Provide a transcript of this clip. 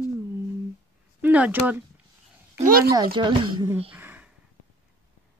No, John. No, John.